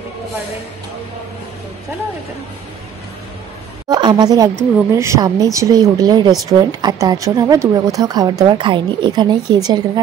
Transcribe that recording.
দেখতে পারবেন। তো চলো। তো আমাদের একদম রুমের সামনেই ছিল এই হোটেলের রেস্টুরেন্ট, আর তার জন্য আমরা দূরে কোথাও খাবার দাবার খাইনি, এখানেই খেয়েছি। আর এখানকার।